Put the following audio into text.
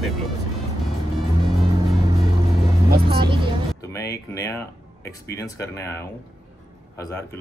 देख लो बस, मस्त सी। तो मैं एक नया एक्सपीरियंस करने आया हूँ 1000 किलो।